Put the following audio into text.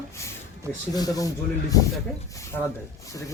এই সিমেন্ট এবং জলের লিকুইডটাকে তারা দেয়, সেটাকে।